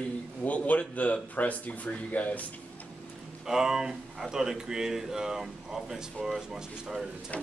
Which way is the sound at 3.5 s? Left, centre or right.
Centre.